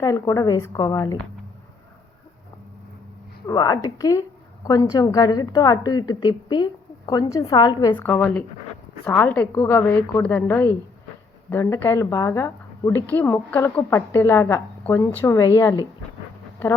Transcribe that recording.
కాయలు కూడా వేసుకోవాలి. వాటికి కొంచెం గరిటతో అటు ఇటు తిప్పి కొంచెం సాల్ట్ వేసుకోవాలి. సాల్ట్ ఎక్కువగా వేయకూడదండోయ్, దొండకాయలు బాగా ఉడికి ముక్కలకు పట్టేలాగా కొంచెం వేయాలి.